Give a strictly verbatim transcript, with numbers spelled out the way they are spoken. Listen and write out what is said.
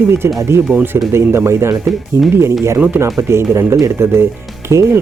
வீச்சில் அதிக பவுன்ஸ் இருந்த இந்த மைதானத்தில் இந்திய அணி இருநூத்தி நாற்பத்தி ஐந்து ரன்கள் எடுத்தது. K L.